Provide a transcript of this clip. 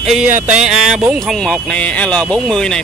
ITA 401 này, L40 này.